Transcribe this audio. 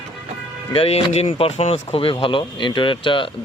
গাড়ি engine performance খুবই ভালো। ইন্টেরিয়রটা।